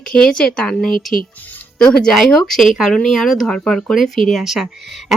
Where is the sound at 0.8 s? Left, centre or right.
Centre.